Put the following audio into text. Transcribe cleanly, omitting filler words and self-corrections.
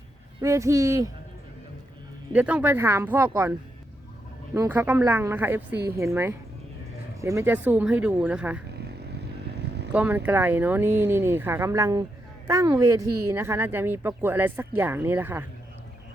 เวที เดี๋ยวต้องไปถามพ่อก่อน นู่นเขากำลังนะคะ FC เห็นไหม เดี๋ยวมันจะซูมให้ดูนะคะ ก็มันไกลเนาะนี่นี่นี่ค่ะกำลังตั้งเวทีนะคะ น่าจะมีประกวดอะไรสักอย่างนี่แหละค่ะ